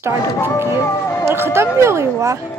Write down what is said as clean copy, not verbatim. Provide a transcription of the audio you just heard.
Start हो चुकी है और ख़त्म भी हो गई। वाह।